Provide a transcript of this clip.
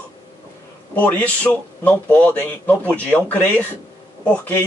Por isso não podiam crer, porque